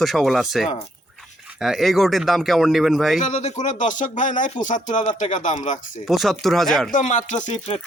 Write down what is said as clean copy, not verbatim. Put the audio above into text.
সবল আছে। হ্যাঁ। এই গরুটির দাম কেমন নেবেন ভাই? এটা যদি কোনো দর্শক ভাই নাই, 75,000 টাকা দাম রাখছে। 75,000। একদম মাত্র চিপ রেট।